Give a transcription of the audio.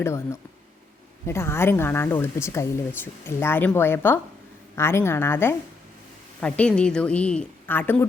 വന്നു. എന്നിട്ട് ആരും കാണാണ്ട് ഒളിപ്പിച്ച് കയ്യിൽ വെച്ചു. എല്ലാവരും പോയപ്പോൾ ആരും കാണാതെ പട്ടി എന്ത് ചെയ്തു? ഈ ആട്ടിൻകുട്ടി.